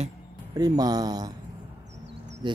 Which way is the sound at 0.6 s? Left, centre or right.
Centre.